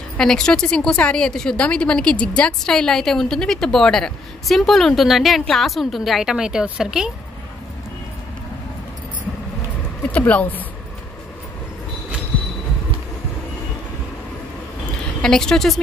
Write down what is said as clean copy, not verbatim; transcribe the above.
And next వచ్చేసి ఇంకో శారీ అయితే చూద్దాం. ఇది మనకి జిగ్జాగ్ స్టైల్ అయితే ఉంటుంది with border. Simple ఉంటుందండి అండ్ క్లాస్ ఉంటుంది ఐటమ్ అయితే వచ్చేసరికి with blouse. And next వచ్చేసి.